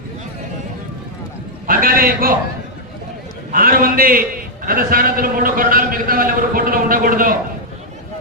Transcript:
పగ్గాలే ఎక్కువ. 6 మంది రథసారథులు, 3 కొరడాలు, మిగతా వాళ్ళు ఎవరు కోర్టులో ఉండకూడదు.